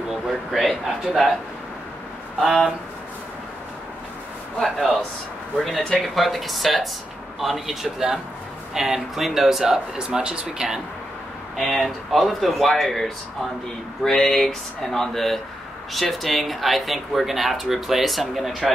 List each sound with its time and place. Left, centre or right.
0.1 s a sound: centre
2.4 s speech: centre
4.6 s speech: centre
11.7 s speech: centre